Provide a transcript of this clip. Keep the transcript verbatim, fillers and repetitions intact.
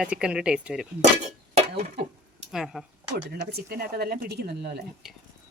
ചിക്കന്റെ ടേസ്റ്റ് വരും. ഉപ്പും ആ ഹാ ഉപ്പ് ഇട്ടിട്ടുണ്ട്. അപ്പോൾ ചിക്കനകത്ത് അതെല്ലാം പിടിക്കുന്നല്ലോ അല്ലേ?